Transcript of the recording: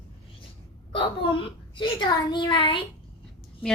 ก็ผมช่วยถอนมีไหม